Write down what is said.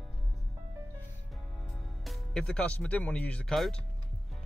If the customer didn't want to use the code,